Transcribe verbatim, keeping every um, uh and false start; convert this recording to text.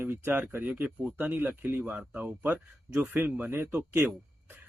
વિચાર કર્યો કે પોતાની લખેલી વાર્તાઓ પર જો ફિલ્મ બને તો કેવું?